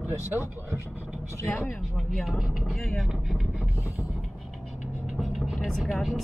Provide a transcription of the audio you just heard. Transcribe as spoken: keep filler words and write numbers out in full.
There's sólur. Yeah, yeah, well, yeah, yeah, yeah. There's a garden.